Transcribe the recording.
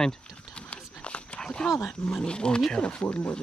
Don't tell my husband. Look at all that money. Well, you can afford more than.